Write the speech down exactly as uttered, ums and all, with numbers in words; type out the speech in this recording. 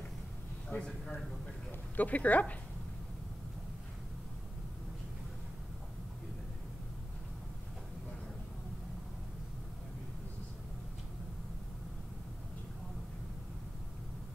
I said, Kern, go pick her up. Go pick her up?